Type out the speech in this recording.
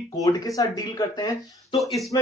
Code के साथ deal करते हैं। तो इसमें।